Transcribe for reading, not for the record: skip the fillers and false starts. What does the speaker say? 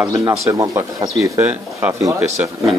من تصير منطقة خفيفة خاف ينكسر. من.